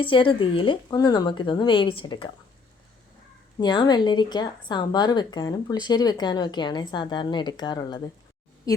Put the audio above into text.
ചെറുതീയിൽ ഒന്ന് നമുക്കിതൊന്ന് വേവിച്ചെടുക്കാം. ഞാൻ വെള്ളരിക്ക സാമ്പാർ വെക്കാനും പുളിശ്ശേരി വെക്കാനും ഒക്കെയാണ് സാധാരണ എടുക്കാറുള്ളത്.